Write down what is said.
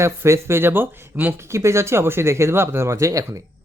Face পেয়ে যাবো এবং কী কী পেয়ে যাচ্ছি অবশ্যই দেখিয়ে দেবো আপনাদের মাঝে এখনই।